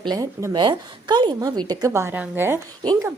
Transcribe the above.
நம்ம காளியம்மா வீட்டுக்கு வராங்க. எங்க.